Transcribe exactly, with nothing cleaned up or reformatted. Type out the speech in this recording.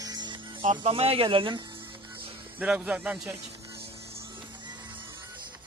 Atlamaya gelelim. Biraz uzaktan çek.